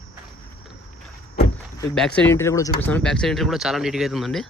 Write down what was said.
మీకు back side interior కూడా చూపిస్తాను. Back side interior కూడా చాలా నీట్గా అవుతుందండి.